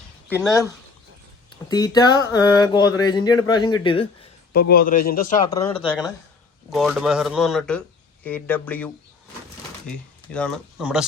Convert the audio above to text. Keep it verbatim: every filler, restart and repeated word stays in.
പിന്നെ തീറ്റ ഗോദ്രേജിന്റെയാണ് ഇപ്രാവശ്യം കിട്ടിയത്. ഇപ്പോൾ ഗോദ്രേജിന്റെ സ്റ്റാർട്ടറാണ് എടുത്തേക്കണേ. ഗോൾഡ് മെഹർ എന്ന് പറഞ്ഞിട്ട് എയ്റ്റ് ഡബ്ല്യു. ഇതാണ് നമ്മുടെ.